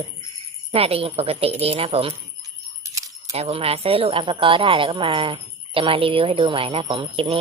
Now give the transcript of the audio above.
น่าจะยิงปกติดีนะผม แต่ผมหาซื้อลูกอัลฟากอร์ได้แล้วก็จะมารีวิวให้ดูใหม่นะผมคลิปนี้